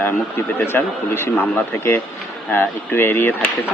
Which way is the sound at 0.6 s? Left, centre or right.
Left.